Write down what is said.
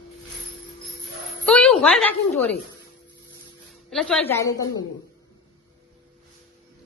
તું એ ઊંઘવાડ રાખીને જોરે, એટલે ચોય જાય નહીં તને મિલી.